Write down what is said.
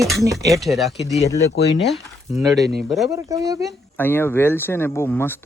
હેઠે રાખી દઈએ એટલે કોઈને નડે નહીં, બરાબર કાવ્યાબેન? અહીંયા વેલ છે ને બહુ મસ્ત.